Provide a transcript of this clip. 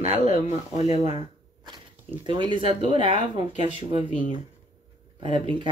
Na lama, olha lá. Então eles adoravam que a chuva vinha para brincar.